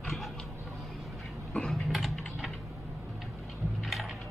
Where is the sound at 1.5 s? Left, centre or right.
Centre.